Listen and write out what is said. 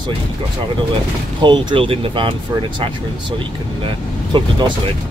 So you've got to have another hole drilled in the van for an attachment so that you can plug the nozzle in.